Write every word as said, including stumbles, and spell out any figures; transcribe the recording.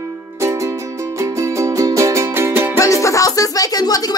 When this house is vacant, what